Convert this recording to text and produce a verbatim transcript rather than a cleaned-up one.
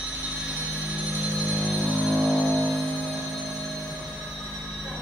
(no speech)